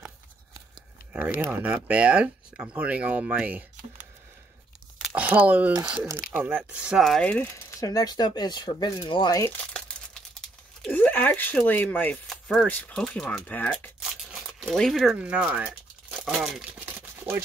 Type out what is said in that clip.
There we go, not bad. I'm putting all my holos on that side. So next up is Forbidden Light. This is actually my first Pokemon pack. Believe it or not. Which